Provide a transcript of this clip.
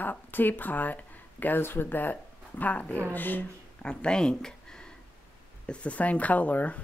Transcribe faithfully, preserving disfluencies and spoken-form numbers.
Teapot goes with that pie dish, Pie dish. I think. It's the same color.